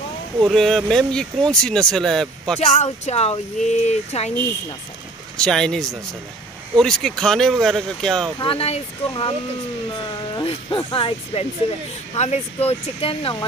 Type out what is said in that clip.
और मैम ये कौन सी नस्ल है? चाओ चाओ, ये चाइनीज़ नस्ल है। चाइनीज़ नस्ल है। और इसके खाने वगैरह का क्या? खाना इसको हम एक्सपेंसिव है, हम इसको चिकन और